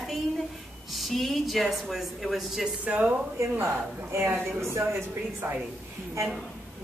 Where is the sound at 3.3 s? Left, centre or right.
Right.